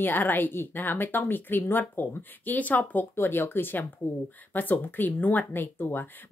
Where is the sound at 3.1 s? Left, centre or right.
Left.